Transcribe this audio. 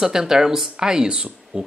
Atentarmos a isso. O